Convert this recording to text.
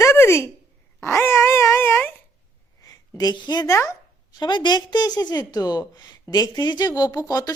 দাদি, আয় আয় আয় আয়, দেখিয়ে দাও, সবাই দেখতে এসেছে তো, দেখতে এসেছে গপু কত।